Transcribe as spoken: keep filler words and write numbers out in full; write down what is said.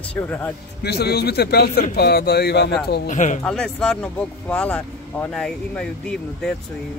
Će uraditi. Ništa, vi uzmite pelcer pa da i vama Da. to bude. Ali ne, stvarno, Bogu hvala, onaj, imaju divnu decu i.